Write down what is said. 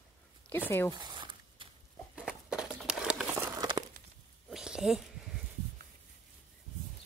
Qué feo. Mire.